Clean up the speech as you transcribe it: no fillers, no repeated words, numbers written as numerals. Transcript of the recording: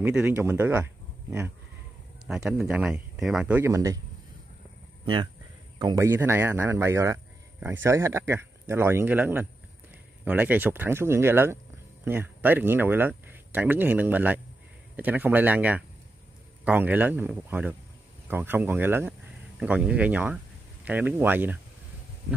Biết tiêu tuyến trùng mình tưới rồi nha, là tránh tình trạng này thì các bạn tưới cho mình đi nha. Còn bị như thế này á, nãy mình bày rồi đó, bạn xới hết đất ra để lòi những cái lớn lên, rồi lấy cây sụt thẳng xuống những cây lớn nha, tới được những đầu cây lớn, chặn đứng cái hiện tượng bệnh lại để cho nó không lây lan ra. Còn cây lớn thì mới phục hồi được, còn không còn cây lớn nó còn những cái cây nhỏ, cây nó đứng hoài vậy nè.